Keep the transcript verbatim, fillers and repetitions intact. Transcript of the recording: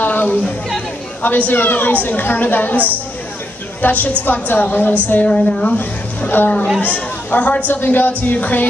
Um, obviously with the recent current events, that shit's fucked up, I'm gonna say it right now. Um, our hearts up and go out to Ukraine.